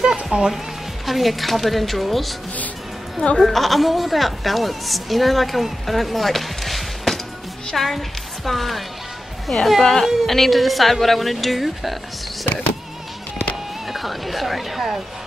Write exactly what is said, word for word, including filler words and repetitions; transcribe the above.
That's odd, having a cupboard and drawers. No. I, I'm all about balance. You know, like I'm, I don't like... Sharon, it's fine. Yeah, but I need to decide what I want to do first, so I can't do that right now.